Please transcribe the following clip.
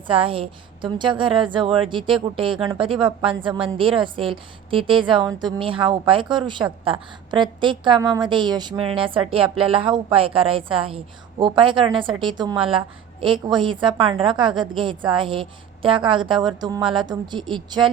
आहे. तुमच्या घराजवळ जिथे कुठे गणपती बाप्पांचं मंदिर असेल तिथे जाऊन तुम्ही हा उपाय करू शकता. प्रत्येक कामामध्ये यश मिळण्यासाठी आपल्याला हा उपाय करायचा आहे. उपाय करण्यासाठी तुम्हाला एक वहीचा पांढरा कागद घ्यायचा आहे. त्या कागदावर तुम्हाला तुमची इच्छा.